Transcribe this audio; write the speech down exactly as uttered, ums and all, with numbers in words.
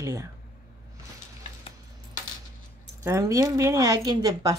También viene alguien del pasado.